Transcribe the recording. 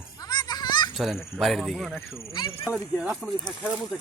চলেন বাইরের দিকে। রাস্তা।